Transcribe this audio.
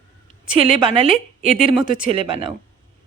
ছেলে বানালে এদের মতো ছেলে বানাও।